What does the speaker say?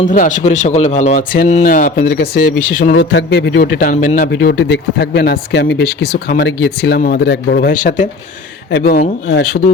বন্ধুরা, আশা করি সকলে ভালো আছেন। আপনাদের কাছে বিশেষ অনুরোধ থাকবে, ভিডিওটি টানবেন না, ভিডিওটি দেখতে থাকবেন। আজকে আমি বেশ কিছু খামারে গিয়েছিলাম আমাদের এক বড় ভাইয়ের সাথে, এবং শুধু